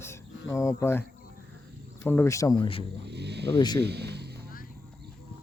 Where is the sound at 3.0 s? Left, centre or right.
Right.